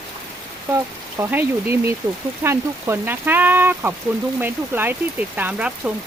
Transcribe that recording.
ก็ขอให้อยู่ดีมีสุขทุกท่านทุกคนนะคะ ขอบคุณทุกเม้นทุกไลค์ที่ติดตามรับชม